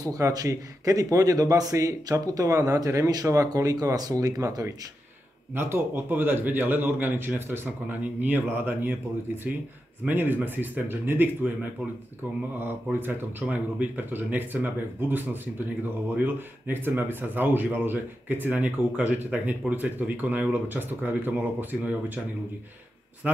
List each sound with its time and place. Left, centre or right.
0.0 s a man's voice: right
5.5 s a man's voice: right
10.0 s a man's voice: right
12.5 s a man's voice: right
23.2 s a man's voice: centre